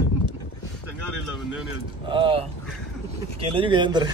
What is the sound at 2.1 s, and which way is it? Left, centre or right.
Speech, centre.